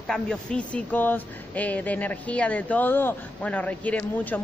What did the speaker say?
Cambios físicos, de energía, de todo, bueno, requiere mucho.